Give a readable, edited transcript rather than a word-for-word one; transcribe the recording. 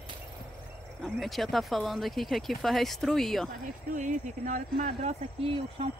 A minha tia tá falando aqui que aqui foi restruir, ó. Foi restruir, fica na hora que madroça aqui, o chão.